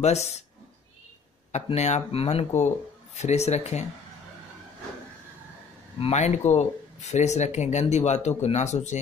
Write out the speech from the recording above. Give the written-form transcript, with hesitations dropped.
बस अपने आप मन को फ्रेश रखें, माइंड को फ्रेश रखें, गंदी बातों को ना सोचें।